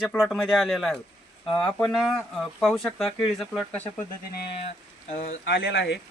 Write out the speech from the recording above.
प्लॉटमध्ये आलेला आहे. आपण पाहू शकता केळीचा प्लॉट कशा पद्धतीने आलेला आहे.